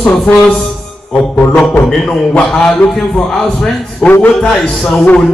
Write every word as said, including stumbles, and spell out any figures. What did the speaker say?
Of us Ọ̀pọ̀lọpọ̀ nínú wa, are looking for house rent. Owó tá ìsanwó.